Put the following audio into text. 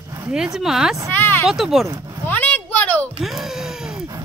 Raise মাছ? হ্যাঁ। কত বড়? অনেক বড়।